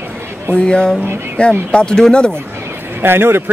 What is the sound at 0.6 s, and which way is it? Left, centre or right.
Speech, centre.